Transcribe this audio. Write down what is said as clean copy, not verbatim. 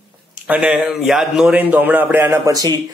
અને યાદ ન રહે તો હમણાં આપણે આના પછી.